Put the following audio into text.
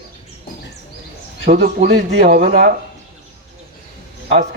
শুধু পুলিশ দিয়ে হবে না। আজকে।